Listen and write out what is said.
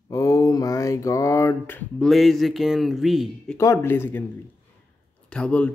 Oh my God, Blaziken V, एक और Blaziken we, double.